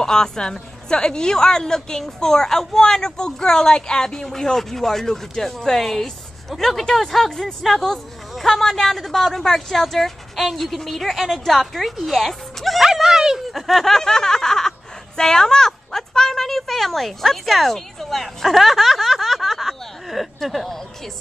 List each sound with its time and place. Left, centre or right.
0.0 s a woman's voice: centre
12.8 s a sound: centre
13.5 s a woman's voice: centre